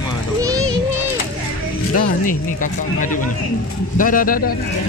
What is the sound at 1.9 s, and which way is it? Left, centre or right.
Speech, left.